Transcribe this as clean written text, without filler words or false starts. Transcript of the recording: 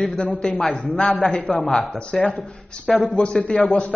Dívida, não tem mais nada a reclamar, tá certo? Espero que você tenha gostado.